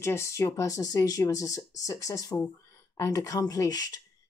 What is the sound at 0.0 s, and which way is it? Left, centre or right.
Speech, left.